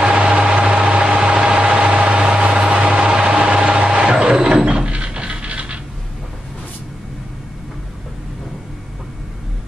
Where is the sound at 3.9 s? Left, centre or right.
Right.